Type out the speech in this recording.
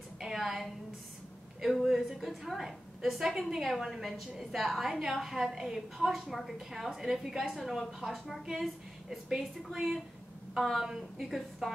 And it was a good time. The second thing I want to mention is that I now have a Poshmark account, and if you guys don't know what Poshmark is, it's basically you could